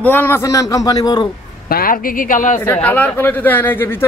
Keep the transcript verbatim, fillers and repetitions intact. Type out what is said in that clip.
বোয়াল মাছের নাম কোম্পানি বড়। আর কি কি কালার আছে? এটা কালার কোয়ালিটি দেখেন, এই যে ভিতরে।